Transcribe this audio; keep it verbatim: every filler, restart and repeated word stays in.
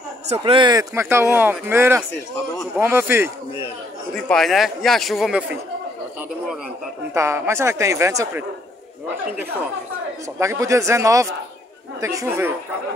Seu Preto, como é que tá o homem? Primeira? Tá bom? Tudo bom, meu filho? Primeira. Tudo em paz, né? E a chuva, meu filho? Tá demorando, tá? Não tá. Mas será que tem inverno, seu Preto? Eu acho que ainda chove. Só daqui pro dia dezenove tem que chover.